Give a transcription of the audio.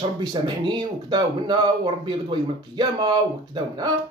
ربي يسامحني وكذا ومنا، وربي غدوه يوم القيامة وكذا ومنا.